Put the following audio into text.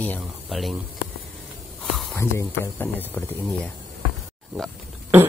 Yang paling menjengkelkan ya seperti ini ya. Nggak.